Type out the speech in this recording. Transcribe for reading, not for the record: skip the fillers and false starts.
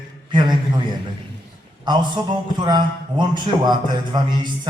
Pielęgnujemy. A osobą, która łączyła te dwa miejsca,